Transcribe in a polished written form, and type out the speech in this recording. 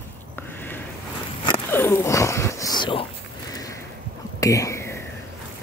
Oh, so okay.